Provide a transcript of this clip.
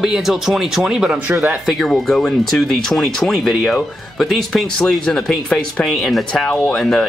Be until 2020, but I'm sure that figure will go into the 2020 video. But these pink sleeves and the pink face paint and the towel and the